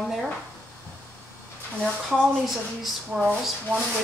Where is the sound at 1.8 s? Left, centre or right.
Centre.